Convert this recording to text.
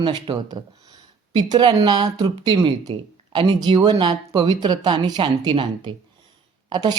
नष्ट होतं. पितरांना तृप्ती मिळते आणि जीवनात पवित्रता आणि शांती नांदते. आता.